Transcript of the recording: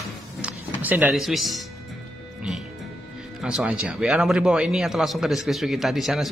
Mesin dari Swiss. Nih, langsung aja WA nomor di bawah ini atau langsung ke deskripsi kita, di sana.